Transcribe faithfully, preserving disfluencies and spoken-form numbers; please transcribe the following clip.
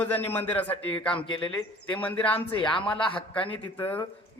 पूर्वजांनी मंदिरासाठी काम केलेले ते मंदिर आमचे आहे. आम्हाला हक्काने तिथं.